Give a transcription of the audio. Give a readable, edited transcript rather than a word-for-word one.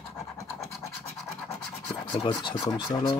On va gratter ça comme ça, la.